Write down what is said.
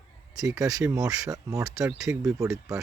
চিকাশি মর্চার ঠিক বিপরীত পাশে।